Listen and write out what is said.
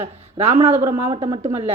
ராமநாதபுரம் மாவட்டம் மட்டுமல்ல.